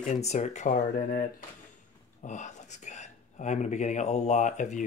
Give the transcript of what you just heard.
Insert card in it. Oh, it looks good. I'm going to be getting a lot of use.